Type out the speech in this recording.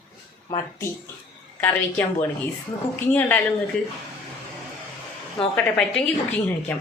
മത്തി കറി വയ്ക്കാൻ പോവാണ് ഗീസ്. കുക്കിംഗ് കണ്ടാലും നിങ്ങൾക്ക് നോക്കട്ടെ, പറ്റുമെങ്കിൽ കുക്കിംഗ് കഴിക്കാം.